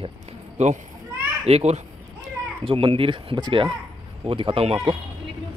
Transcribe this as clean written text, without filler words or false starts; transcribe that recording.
है। तो एक और जो मंदिर बच गया वो दिखाता हूँ मैं आपको।